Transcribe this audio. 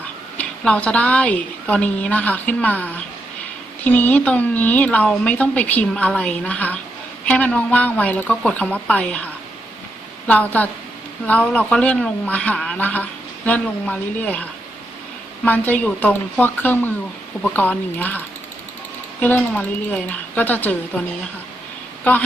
เราจะได้ตัวนี้นะคะขึ้นมา ทีนี้ตรงนี้เราไม่ต้องไปพิมพ์อะไรนะคะ ให้มันว่างๆไว้แล้วก็กดคำว่าไปค่ะ เราก็เลื่อนลงมาหานะคะ เลื่อนลงมาเรื่อยๆค่ะ มันจะอยู่ตรงพวกเครื่องมืออุปกรณ์อย่างเงี้ยค่ะ ก็เลื่อนลงมาเรื่อยๆนะคะ ก็จะเจอตัวนี้นะคะ ก็